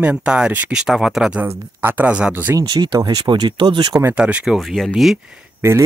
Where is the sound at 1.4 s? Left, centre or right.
Right.